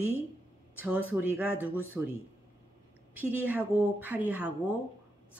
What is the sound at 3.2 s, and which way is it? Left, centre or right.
Speech, centre.